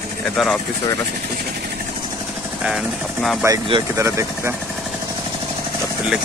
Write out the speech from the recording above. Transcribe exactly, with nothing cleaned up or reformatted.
इधर ऑफिस वगैरह सब कुछ है। एंड अपना बाइक जो है किधर है देखते हैं, तो फिर।